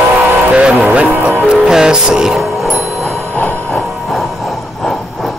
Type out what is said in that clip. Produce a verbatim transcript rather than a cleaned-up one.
Gordon went up to Percy.